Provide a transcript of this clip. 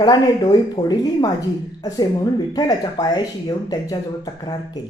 दगडाने डोई फोडिली माझी असे म्हणून विठ्ठलाच्या पायाशी येऊन त्यांच्याजवळ तक्रार केली.